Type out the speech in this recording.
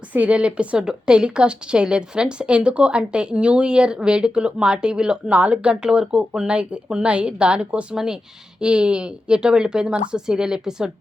Serial episode telecast చేయలేదు friends. ఎందుకు అంటే న్యూ ఇయర్ వేడుకలు మా టీవీలో 4 గంటల వరకు ఉన్నాయి. దానికోసమని ఈ ఎటో వెళ్ళిపోయింది మనసు సీరియల్ ఎపిసోడ్.